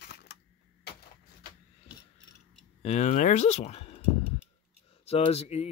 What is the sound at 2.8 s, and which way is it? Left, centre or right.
Speech, left.